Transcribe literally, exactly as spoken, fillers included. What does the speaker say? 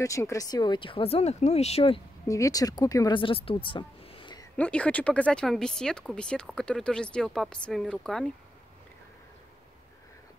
Очень красиво в этих вазонах. Ну, еще не вечер, купим, разрастутся. Ну и хочу показать вам беседку. Беседку, которую тоже сделал папа своими руками.